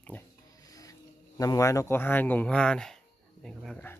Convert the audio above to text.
Năm ngoái nó có hai ngồng hoa này. Đây các bác ạ.